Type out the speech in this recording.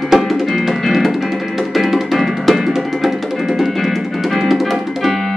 (no speech)